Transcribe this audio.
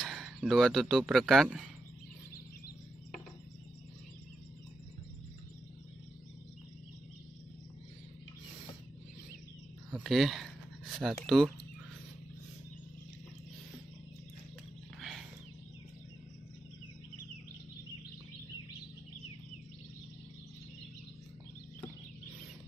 Dua tutup perekat. Oke, satu.